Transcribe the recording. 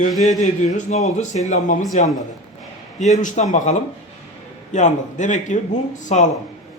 Gövdeye değdiriyoruz. Ne oldu? Seri lambamız yanmadı. Diğer uçtan bakalım. Yanmadı. Demek ki bu sağlam.